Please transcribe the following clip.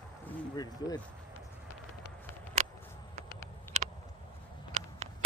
Very good.